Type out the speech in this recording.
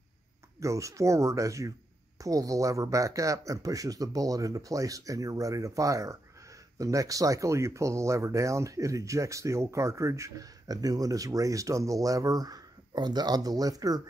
goes forward as you pull the lever back up and pushes the bullet into place, and you're ready to fire. The next cycle, you pull the lever down, it ejects the old cartridge. A new one is raised on the lever, on the lifter.